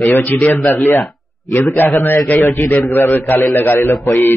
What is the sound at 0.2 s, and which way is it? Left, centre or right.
A man's voice, left.